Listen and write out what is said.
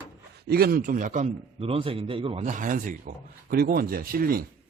이건 좀 약간 누런색인데 이건 완전 하얀색이고, 그리고 이제 실링.